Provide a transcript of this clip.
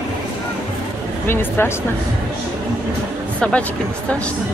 Тебе не страшно? Собачке не страшно?